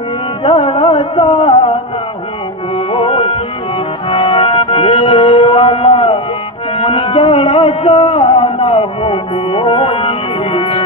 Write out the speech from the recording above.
जड़ा जाना हो मोही, वाला मुनि जड़ा जाना हो मोही।